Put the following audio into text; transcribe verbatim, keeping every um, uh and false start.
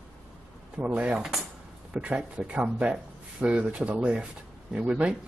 to allow the protractor to come back further to the left. You with me?